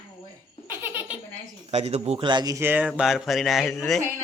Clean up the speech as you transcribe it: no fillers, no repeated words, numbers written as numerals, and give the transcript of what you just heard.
હજી તો ભૂખ લાગી છે, બહાર ફરીને આવ્યા છે.